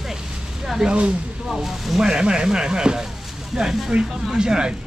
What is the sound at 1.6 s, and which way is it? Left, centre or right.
Speech, centre.